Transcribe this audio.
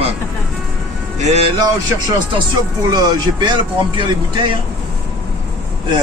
Et là, on cherche la station pour le GPL, pour remplir les bouteilles.